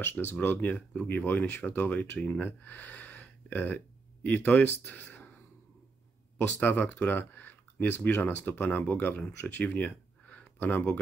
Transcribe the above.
Straszne zbrodnie II wojny światowej czy inne. I to jest postawa, która nie zbliża nas do Pana Boga, wręcz przeciwnie. Pana Boga.